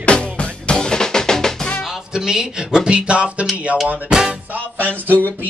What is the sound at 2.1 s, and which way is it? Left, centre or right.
Speech, centre.